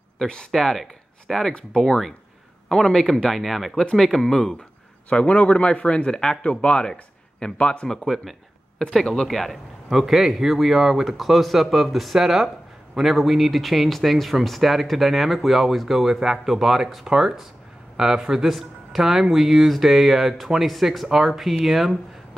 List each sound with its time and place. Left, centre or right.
0.5 s speech: centre
1.8 s speech: centre
3.3 s speech: centre
3.7 s speech: centre
5.2 s speech: left
6.9 s a sound: centre
7.5 s speech: left
9.0 s speech: centre
9.3 s speech: centre